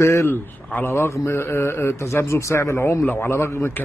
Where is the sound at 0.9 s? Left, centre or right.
Left.